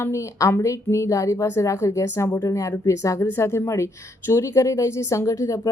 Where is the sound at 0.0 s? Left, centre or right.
Left.